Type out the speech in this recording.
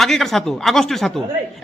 আগেকার ছাতু, আগস্টের ছাতু।